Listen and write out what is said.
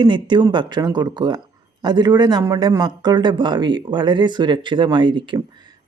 നിത്യവും ഭക്ഷണം കൊടുക്കുക. അതിലൂടെ നമ്മുടെ മക്കളുടെ ഭാവി വളരെ സുരക്ഷിതമായിരിക്കും.